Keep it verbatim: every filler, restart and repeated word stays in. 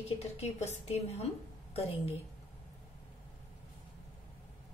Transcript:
Indicator की उपस्थिति में हम करेंगे।